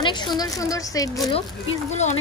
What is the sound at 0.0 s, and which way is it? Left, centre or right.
Speech, centre.